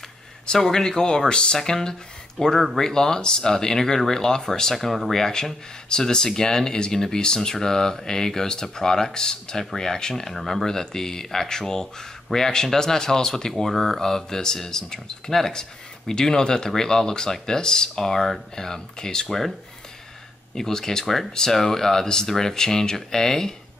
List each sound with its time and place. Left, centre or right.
0.6 s speech: centre
4.7 s speech: centre
5.2 s speech: centre
10.3 s speech: centre
20.5 s speech: centre